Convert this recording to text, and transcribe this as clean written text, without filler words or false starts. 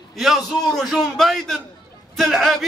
يزور جون بايدن تل.